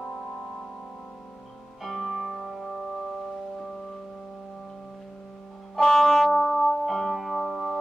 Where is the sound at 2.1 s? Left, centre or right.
Centre.